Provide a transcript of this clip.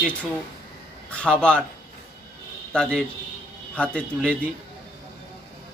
কিছু খাবার তাদের হাতে তুলে দিই।